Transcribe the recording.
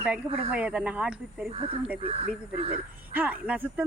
బెంగపడిపోయేదాన్ని, heart beat పెరిగిపోతూ ఉండేది, BP పెరిగిపోయేది. నా సుత్త.